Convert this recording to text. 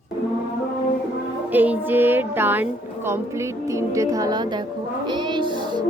এই যে ডান কমপ্লিট, তিনটে থালা দেখো। এই।